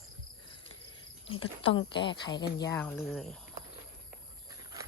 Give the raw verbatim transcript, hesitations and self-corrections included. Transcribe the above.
นี่ก็ต้องแก้ไขกันยาวเลย